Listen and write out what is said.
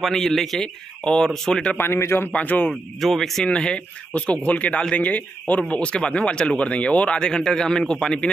पानी लेके और 100 लीटर पानी में जो हम पांचों जो वैक्सीन है उसको घोल के डाल देंगे और उसके बाद में वाल चालू कर देंगे और आधे घंटे का हम इनको पानी पीने।